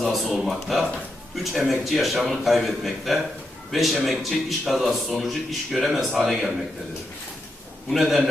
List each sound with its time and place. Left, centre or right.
0.0 s a man's voice: centre
7.9 s a man's voice: centre